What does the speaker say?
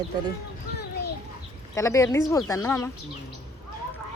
तरी त्याला बेरणीच बोलतात ना मामा?